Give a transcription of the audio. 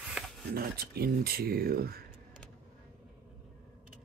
Not into.